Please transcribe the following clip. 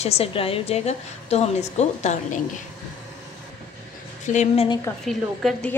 अच्छे से ड्राई हो जाएगा तो हम इसको उतार लेंगे। फ्लेम मैंने काफ़ी लो कर दिया।